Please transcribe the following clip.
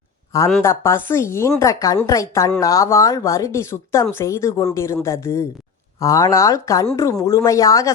அந்த பசு ஈன்ற கன்றை தன் நாவால் வருடி சுத்தம் செய்து கொண்டிருந்தது. ஆனால் கன்று முழுமையாக